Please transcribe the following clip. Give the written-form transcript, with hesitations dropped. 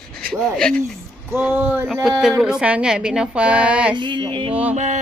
Wa iz Apa teruk sangat ambil nafas. Ya Allah.